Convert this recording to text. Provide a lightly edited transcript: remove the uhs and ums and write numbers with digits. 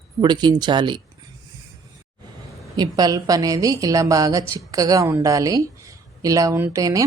ఉడికించాలి. ఈ పల్ప్ అనేది ఇలా బాగా చిక్కగా ఉండాలి. ఇలా ఉంటేనే.